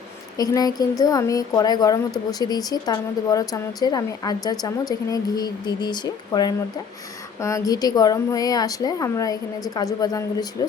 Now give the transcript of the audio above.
এখানে কিন্তু আমি কড়াই গরম হতে বসিয়ে দিয়েছি, তার মধ্যে বড় চামচের আমি আধ চামচ এখানে ঘি দিয়ে দিয়েছি কড়াইয়ের মধ্যে। ঘিটি গরম হয়ে আসলে আমরা এখানে যে কাজু বাদামগুলি ছিল।